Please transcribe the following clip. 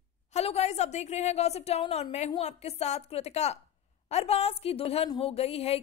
Hello guys, आप देख रहे हैं गॉसिप टाउन और मैं हूं आपके साथ कृतिका। अरबाज की दुल्हन हो गई है।